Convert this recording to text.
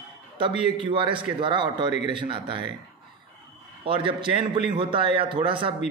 तब ये QRS के द्वारा ऑटो रिग्रेशन आता है। और जब चेन पुलिंग होता है या थोड़ा सा